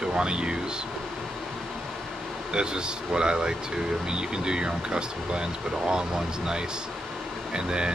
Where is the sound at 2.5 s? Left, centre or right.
Right.